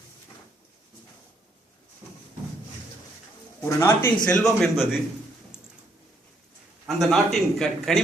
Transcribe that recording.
ஒரு நாட்டின் செல்வம் என்பது அந்த நாட்டின் கனிம.